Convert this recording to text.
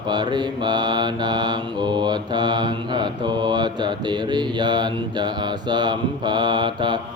Aparimāṇaṃ, uddhaṃ adho ca tiriyañca asambādhaṃ